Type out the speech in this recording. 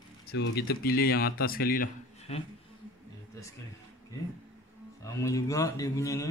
So kita pilih yang atas sekali lah. Yang atas sekali. Okay. Sama juga dia punya ni.